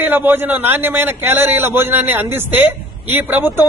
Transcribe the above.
భోజనం, నాణ్యమైన క్యాలరీల భోజనాన్ని అందిస్తే ఈ ప్రభుత్వం.